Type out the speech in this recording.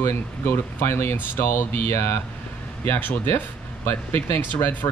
And go to finally install the actual diff. But big thanks to Redfa